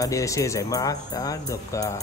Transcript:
DAC giải mã đã được.